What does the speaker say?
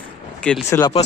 Que se la pasa.